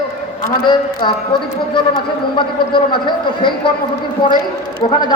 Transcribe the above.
আমাদের প্রদীপ প্রজ্বলন আছে, মোমবাতি প্রজ্বলন আছে, তো সেই কর্মসূচির পরেই ওখানে।